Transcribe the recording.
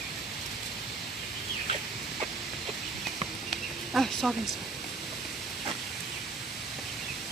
सकिन्छ।